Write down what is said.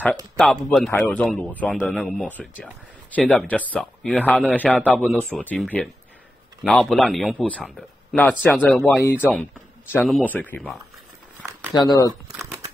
大部分还有这种裸装的那个墨水夹，现在比较少，因为它那个现在大部分都锁晶片，然后不让你用副厂的。那像这个万一这种像这墨水瓶嘛，像这个。